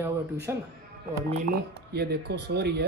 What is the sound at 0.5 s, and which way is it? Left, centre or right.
Speech, centre.